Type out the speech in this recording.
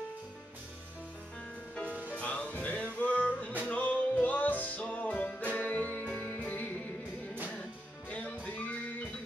I'll never know what someday in this.